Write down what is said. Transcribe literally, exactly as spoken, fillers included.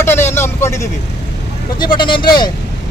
ಪ್ರತಿಭಟನೆಯನ್ನು ಹಮ್ಮಿಕೊಂಡಿದ್ದೀವಿ. ಪ್ರತಿಭಟನೆ ಅಂದರೆ.